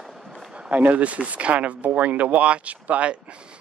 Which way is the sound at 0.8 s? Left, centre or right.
Right.